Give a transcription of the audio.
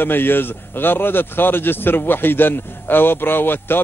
متميز، غردت خارج السرب وحيدا وبرا.